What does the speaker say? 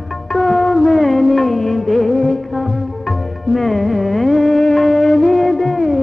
तो मैंने देखा, मैंने।